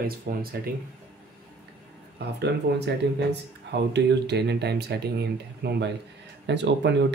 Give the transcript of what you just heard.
Guys, phone setting. After phone setting, friends, how to use date and time setting in Tecno Mobile. Friends, open your